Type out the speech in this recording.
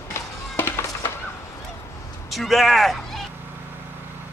Too bad.